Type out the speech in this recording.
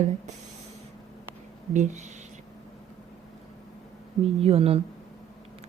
Evet. Bir videonun.